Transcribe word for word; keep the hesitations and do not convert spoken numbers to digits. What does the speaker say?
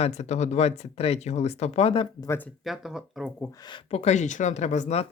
двадцять третього листопада двадцять п'ятого року. Покажіть, що нам треба знати.